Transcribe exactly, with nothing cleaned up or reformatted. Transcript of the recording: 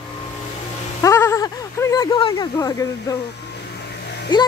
Ano ginagawa niya? Gawa ganun daw. Ilan?